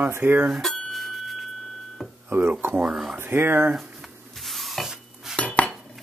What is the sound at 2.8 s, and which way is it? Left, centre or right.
Speech, centre.